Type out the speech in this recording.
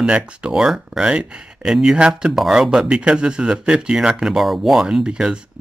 Next door, right? And you have to borrow, but because this is a 50, you're not going to borrow 1 because